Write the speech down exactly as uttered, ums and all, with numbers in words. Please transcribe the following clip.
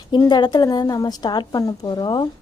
இந்த இடத்துல இருந்து நம்ம ஸ்டார்ட் பண்ண போகிறோம்.